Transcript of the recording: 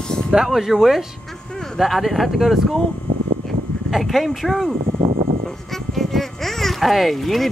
That was your wish? Uh-huh. That I didn't have to go to school? It came true. Hey, you need